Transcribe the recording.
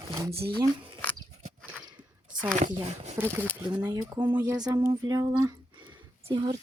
Гортензії. Сайт я прикріплю, на якому я замовляла ці.